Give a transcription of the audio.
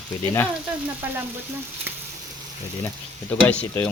Pwede na. Ito, napalambot na. Pwede na. Ito guys, ito yung